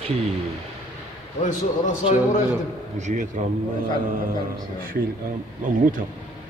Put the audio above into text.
كي راه صايب وراه يخدم. بوجيات راهم في موتى.